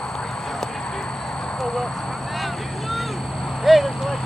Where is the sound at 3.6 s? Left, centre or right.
Centre.